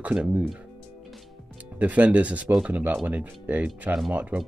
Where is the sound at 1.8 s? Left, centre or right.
Right.